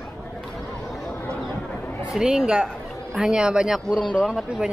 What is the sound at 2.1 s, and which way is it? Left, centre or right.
Speech, centre.